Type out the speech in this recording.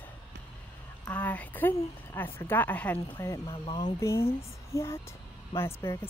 I forgot I hadn't planted my long beans yet, my asparagus.